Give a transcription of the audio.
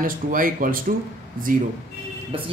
2y equals to 0। बस।